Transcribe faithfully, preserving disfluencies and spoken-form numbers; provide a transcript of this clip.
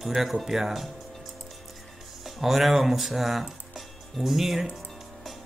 Copiada. Ahora vamos a unir.